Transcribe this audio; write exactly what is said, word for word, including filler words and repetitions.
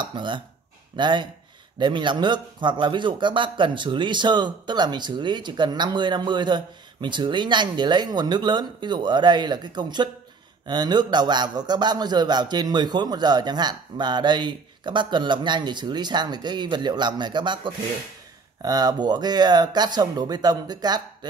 Nữa. Đây, để mình lọc nước. Hoặc là ví dụ các bác cần xử lý sơ, tức là mình xử lý chỉ cần năm mươi năm mươi thôi, mình xử lý nhanh để lấy nguồn nước lớn. Ví dụ ở đây là cái công suất nước đầu vào của các bác nó rơi vào trên mười khối một giờ chẳng hạn, mà đây các bác cần lọc nhanh để xử lý sang thì cái vật liệu lọc này các bác có thể à, bủa cái cát sông đổ bê tông, cái cát.